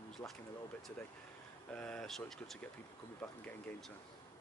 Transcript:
Was lacking a little bit today, so it's good to get people coming back and getting game time.